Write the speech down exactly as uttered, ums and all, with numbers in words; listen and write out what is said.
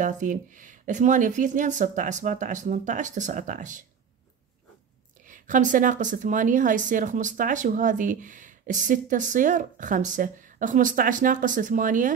ثلاثين. ثمانية في اثنين ستة عشر، سبعة عشر، ثمانية عشر، تسعة عشر. خمسة ناقص ثمانية هاي يصير خمسة عشر، وهذه الستة تصير خمسة. خمسة عشر ناقص ثمانية.